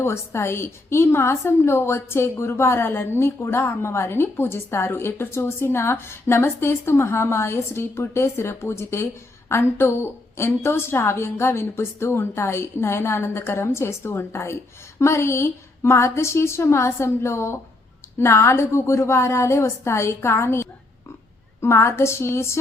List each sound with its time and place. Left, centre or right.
0.0 s a woman's voice: left